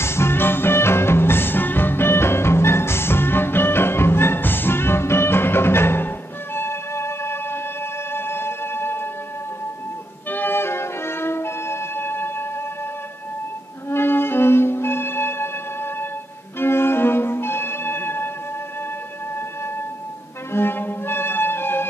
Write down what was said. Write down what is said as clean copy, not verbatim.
(no speech)